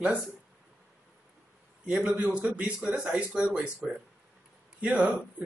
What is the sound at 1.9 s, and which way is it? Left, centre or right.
A man's voice, centre.